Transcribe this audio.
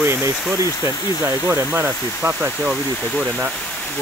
Koji je neiskorišten, iza je gore manastir Paprać, evo vidite gore na